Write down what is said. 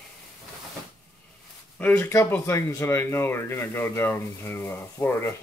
There's a couple things that I know are going to go down to Florida.